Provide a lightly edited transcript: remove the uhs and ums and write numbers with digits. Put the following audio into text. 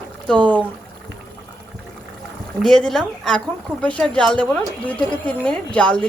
তো দিয়ে দিলাম। এখন খুব বেশি আর জাল দেবো না, 2 থেকে 3 মিনিট জাল।